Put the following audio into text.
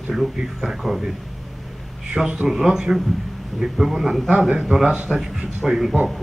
Lupi w Krakowie. Z siostrą Zofią nie było nam dane dorastać przy Twoim boku.